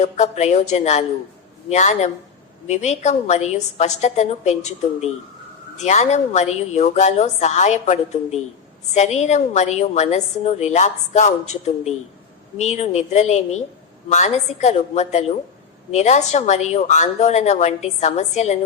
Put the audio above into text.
యొక్క ప్రయోజనాలు: జ్ఞానం, వివేకం మరియు స్పష్టతను పెంచుతుంది. ధ్యానం మరియు యోగాలో సహాయపడుతుంది. శరీరం మరియు మనస్సును రిలాక్స్గా ఉంచుతుంది. మీరు నిద్రలేమి, మానసిక రుగ్మతలు, నిరాశ మరియు ఆందోళన వంటి సమస్యలను.